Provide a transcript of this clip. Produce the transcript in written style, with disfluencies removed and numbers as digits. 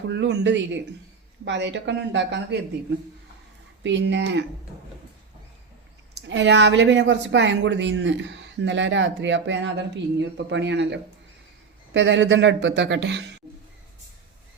ഫുള്ളും ഉണ്ട് തീര്. അപ്പം അതായിട്ടൊക്കെ ഒന്ന് ഉണ്ടാക്കാമെന്ന് കരുതിയിരിക്കുന്നു. പിന്നെ രാവിലെ പിന്നെ കുറച്ച് പഴം കൊടുത്തു ഇന്നലെ രാത്രി. അപ്പോൾ ഞാൻ അതാണ് പീങ്ങി, എളുപ്പപ്പണിയാണല്ലോ. അപ്പോൾ ഏതായാലും ഇതുണ്ട് അടുപ്പത്താക്കട്ടെ.